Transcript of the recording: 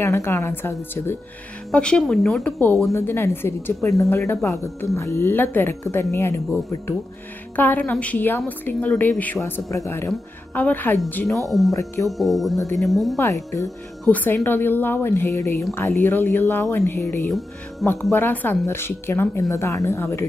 കാണാൻ സാധിച്ചത്. പക്ഷേ മുന്നോട്ട് പോകുന്നതിനനുസരിച്ച് പെണ്ണുങ്ങളുടെ ഭാഗത്ത് നല്ല തിരക്ക് തന്നെ അനുഭവപ്പെട്ടു. കാരണം ഷിയാ മുസ്ലിങ്ങളുടെ വിശ്വാസപ്രകാരം അവർ ഹജ്ജിനോ ഉംറയ്ക്കോ പോകുന്നതിന് മുമ്പായിട്ട് ഹുസൈൻ റളിയല്ലാഹു അൻഹയുടെയും അലി റളിയല്ലാഹു അൻഹയുടെയും മക്ബറ സന്ദർശിക്കണം എന്നതാണ് അവരുടെ.